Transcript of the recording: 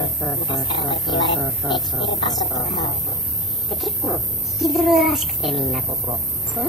昔からそう言われてきてる場所ってことなんですね。で、結構引きずるらしくて、みんなここ。そう。